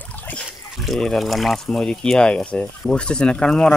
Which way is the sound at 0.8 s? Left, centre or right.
Centre.